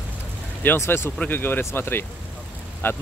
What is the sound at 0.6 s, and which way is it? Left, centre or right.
Speech, left.